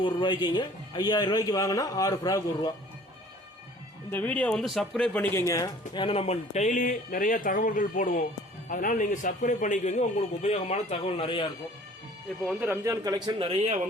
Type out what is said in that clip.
1 ரூபாய்க்குங்க. 5000 ரூபாய்க்கு வாங்கினா 6 ஃப்ராக் 1 ரூபா. இந்த வீடியோ வந்து சப்ஸ்கிரைப் பண்ணிக்கோங்க. ஏன்னா நம்ம டெய்லி நிறைய தகவல்கள் போடுவோம். அதனால் நீங்கள் சப்ஸ்கிரைப் பண்ணிக்கோங்க. உங்களுக்கு உபயோகமான தகவல் நிறையா இருக்கும். இப்போ வந்து ரம்ஜான் கலெக்ஷன் நிறைய.